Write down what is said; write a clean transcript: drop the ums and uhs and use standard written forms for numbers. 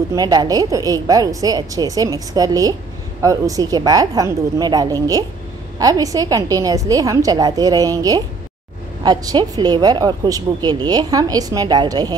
दूध में डालें तो एक बार उसे अच्छे से मिक्स कर लिए और उसी के बाद हम दूध में डालेंगे। अब इसे कंटिन्यूसली हम चलाते रहेंगे। अच्छे फ्लेवर और खुशबू के लिए हम इसमें डाल रहे।